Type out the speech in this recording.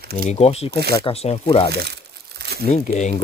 Ninguém gosta de comprar castanha furada. Ninguém.